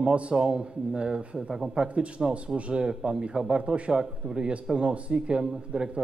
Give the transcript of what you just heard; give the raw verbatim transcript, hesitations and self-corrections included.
Pomocą taką praktyczną służy pan Michał Bartosiak, który jest pełnomocnikiem dyrektora.